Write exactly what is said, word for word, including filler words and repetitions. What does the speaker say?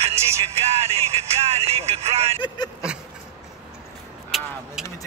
A nigga got it, nigga got it, nigga grind. Ah, man, let me.